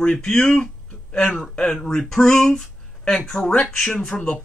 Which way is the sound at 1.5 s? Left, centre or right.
Centre.